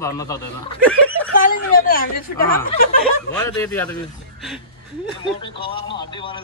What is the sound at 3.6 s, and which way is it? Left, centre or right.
Speech, centre.